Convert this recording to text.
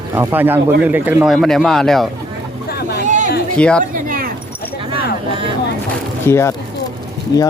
เอาพายางเบิ่งเล็กๆจักหน่อยมันได้มาแล้ว เขียด เขียด เอีย